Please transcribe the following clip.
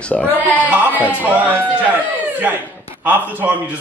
So half the time, Jake, half the time you just